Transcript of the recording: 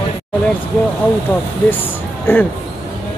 Let's go out of this.